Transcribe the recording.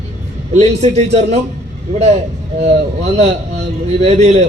ലിൻസി ടീച്ചറിനും ഇവിടെ വന്ന് ഈ വേദിയിൽ.